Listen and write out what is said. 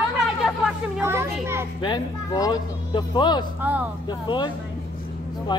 I just watched the new movie. When was the first? Oh. The first.